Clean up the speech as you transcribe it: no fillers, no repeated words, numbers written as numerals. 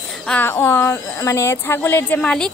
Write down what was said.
মানে ছাগলের যে মালিক।